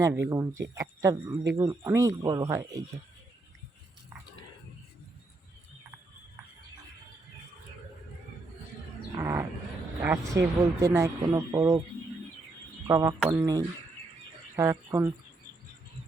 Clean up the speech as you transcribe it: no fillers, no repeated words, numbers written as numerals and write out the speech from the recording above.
বেগুন, যে একটা বেগুন অনেক বড় হয়, এই যে। আর গাছে বলতে নাই কোনো পরক পোকামাকড় নেই, সারাক্ষণ।